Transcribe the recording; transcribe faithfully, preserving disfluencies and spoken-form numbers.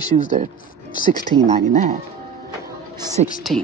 Shoes, they're sixteen ninety-nine. sixteen.